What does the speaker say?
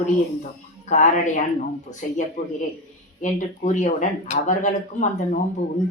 கூடியிருந்தோம். காரடையான் நோன்பு செய்யப்போகிறேன் என்று கூறியவுடன் அவர்களுக்கும் அந்த நோன்பு உண்டு.